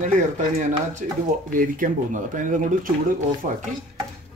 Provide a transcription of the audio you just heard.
ചേർത്താണ് ഞാൻ ഇത് വേവിക്കാൻ പോകുന്നത്. അപ്പോൾ ഞാനിതങ്ങോട്ട് ചൂട് ഓഫാക്കി.